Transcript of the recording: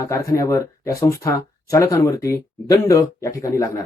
कारखान्यावर, त्या संस्था चालकांवरती दंड या ठिकाणी लागणार.